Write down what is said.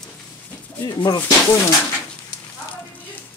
И можно спокойно.